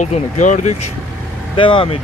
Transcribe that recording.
Olduğunu gördük. Devam ediyoruz.